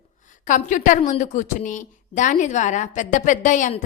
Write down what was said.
Computer ముందు కూర్చుని దాని ద్వారా పెద్ద పెద్ద.